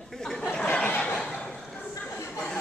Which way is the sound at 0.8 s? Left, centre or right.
Left.